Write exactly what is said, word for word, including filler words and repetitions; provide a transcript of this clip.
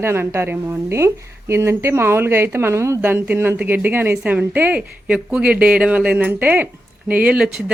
అని అంటారేమో అండి. ఏంటంటే మామూలుగా అయితే మనం దాన్ని తిన్నంత గడ్డిగా వేసామంటే ఎక్కువ గడ్డి వేయడం వల్ల ఏంటంటే నెయ్యలు వచ్చింది.